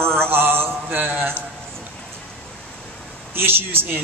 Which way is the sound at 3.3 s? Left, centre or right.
Right.